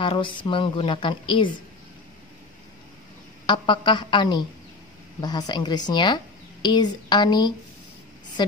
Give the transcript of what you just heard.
Harus menggunakan is. Apakah Ani? Bahasa Inggrisnya is Ani.